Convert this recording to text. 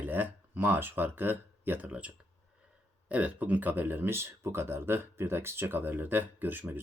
Maaş farkı yatırılacak. Evet, bugünkü haberlerimiz bu kadardı. Bir dahaki sıcak haberlerde görüşmek üzere.